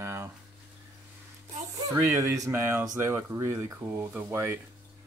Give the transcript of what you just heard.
Now, three of these males, they look really cool. The white